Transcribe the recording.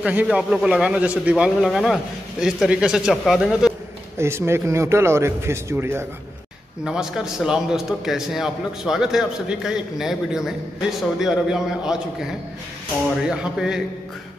कहीं भी आप लोग को लगाना, जैसे दीवार में लगाना तो इस तरीके से चपका देंगे तो इसमें एक न्यूट्रल और एक फेस जुड़ जाएगा। नमस्कार सलाम दोस्तों, कैसे हैं आप लोग। स्वागत है आप सभी का एक नए वीडियो में। अभी सऊदी अरबिया में आ चुके हैं और यहाँ पे।